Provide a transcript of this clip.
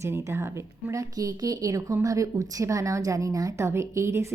নিতে হবে। তোমরা কে কে এরকমভাবে উচ্ছে বানাও জানি না, তবে এই রেসিপি।